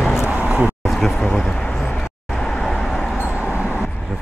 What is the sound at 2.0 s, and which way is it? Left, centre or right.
Vehicle, centre.